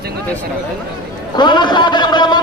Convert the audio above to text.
కోనసాగరం గ్రామం.